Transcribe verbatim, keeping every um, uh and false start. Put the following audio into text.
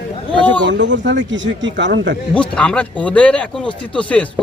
আচ্ছা, গন্ডগোল তাহলে কিছু কি কারণটা কি? বুঝতে আমরা ওদের এখন অস্তিত্ব শেষ।